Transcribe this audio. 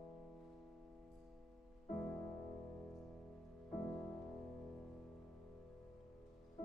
(no speech)